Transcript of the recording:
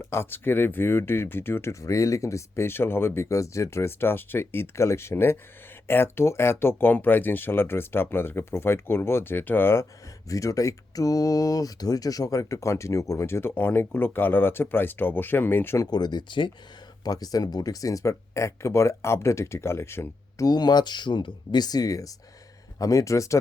আজকের এই ভিডিওটি রিয়েলি কিন্তু স্পেশাল হবে, because যে ড্রেসটা আসছে ঈদ কালেকশনে, এত এত কম প্রাইস ইনশাল্লাহ ড্রেসটা আপনাদেরকে প্রোভাইড করব, যেটা ভিডিওটা একটু ধৈর্য সহকারে একটু কন্টিনিউ করবেন, যেহেতু অনেকগুলো কালার আছে। প্রাইসটা অবশ্যই মেনশন করে দিচ্ছি। পাকিস্তানি বুটিক্স ইন্সপায়ার একেবারে আপডেট একটি collection, too much সুন্দর, বি সিরিয়াস। আমি ড্রেসটা।